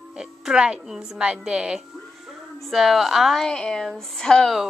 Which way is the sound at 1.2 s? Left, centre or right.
Right.